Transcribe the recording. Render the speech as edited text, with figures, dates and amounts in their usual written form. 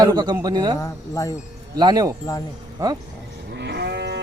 का कंपनीनं? लाईव्ह. लानेव. लाणे. हां.